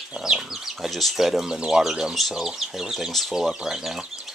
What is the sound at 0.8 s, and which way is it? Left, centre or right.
Speech, centre.